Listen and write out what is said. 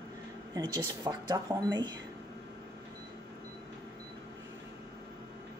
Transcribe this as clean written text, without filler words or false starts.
And it just fucked up on me.